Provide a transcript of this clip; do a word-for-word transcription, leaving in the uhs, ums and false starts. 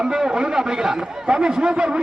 தம்பி ஒழுங்கா பிடிக்கலாம். தம்பி சூப்பர்.